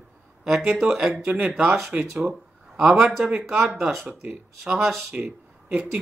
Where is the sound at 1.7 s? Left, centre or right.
Centre.